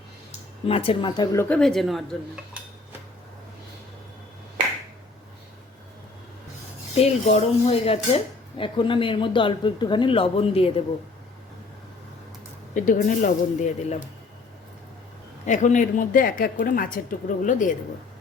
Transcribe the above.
মাছের মাথাগুলোকে ভেজে নেওয়ার জন্য। তেল গরম হয়ে গেছে, এখন আমি এর মধ্যে অল্প একটুখানি লবণ দিয়ে দেব। একটুখানি লবণ দিয়ে দিলাম। এখন এর মধ্যে এক এক করে মাছের টুকরোগুলো দিয়ে দেবো।